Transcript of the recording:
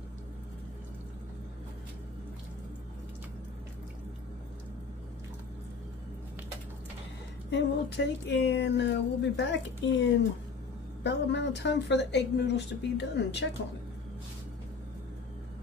And we'll take and we'll be back in about amount of time for the egg noodles to be done and check on it.